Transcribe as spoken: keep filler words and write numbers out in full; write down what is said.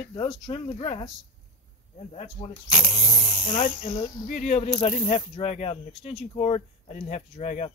It does trim the grass, and that's what it's for. And I and the beauty of it is I didn't have to drag out an extension cord. I didn't have to drag out